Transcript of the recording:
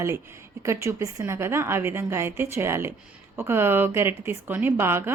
ఇక్కడ చూపిస్తున్నా కదా, ఆ విధంగా అయితే చేయాలి. ఒక గరిటె తీసుకొని బాగా.